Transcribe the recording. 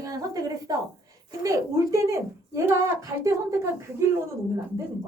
하나 선택을 했어. 근데 올 때는 얘가 갈 때 선택한 그 길로는 오면 안 되는 거야.